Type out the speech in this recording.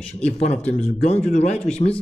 If one of them is going to the right, which means